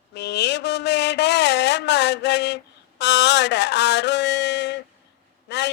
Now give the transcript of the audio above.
மேவுமெடர் மகள் ஆட அருள்.